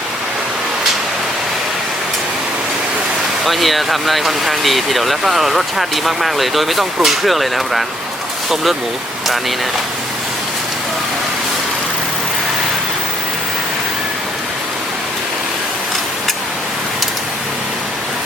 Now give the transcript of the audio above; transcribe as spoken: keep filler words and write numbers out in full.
ก็เฮียทำได้ค่อนข้างดีทีเดียวแล้วก็รสชาติดีมากๆเลย โดยไม่ต้องปรุงเครื่องเลยนะครับร้าน ต้มเลือดหมูร้านนี้นะ